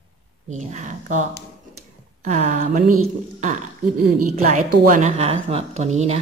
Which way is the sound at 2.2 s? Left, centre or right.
Right.